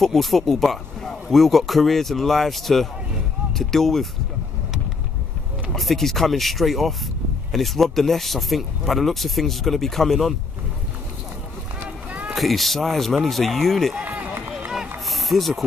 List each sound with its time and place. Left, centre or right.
0.0 s speech: centre
5.7 s speech: centre
12.1 s a sound: right
12.4 s speech: centre
14.0 s run: right
15.0 s vehicle: centre